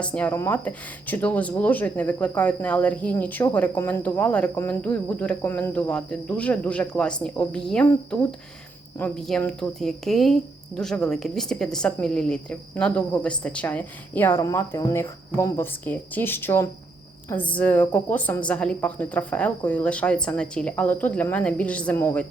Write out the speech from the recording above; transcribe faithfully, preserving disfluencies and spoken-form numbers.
Аромати, чудово зволожують, не викликають ні алергії, нічого. Рекомендувала, рекомендую, буду рекомендувати. Дуже-дуже класні. Об'єм тут, об'єм тут який? Дуже великий, двісті п'ятдесят мілілітрів. Надовго вистачає. І аромати у них бомбовські. Ті, що з кокосом, взагалі пахнуть рафаелкою і лишаються на тілі. Але то для мене більш зимовий.